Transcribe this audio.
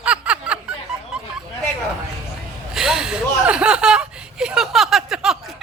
อีพ่อจอก